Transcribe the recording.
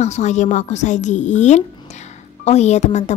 Langsung aja mau aku sajiin. Oh iya teman-teman.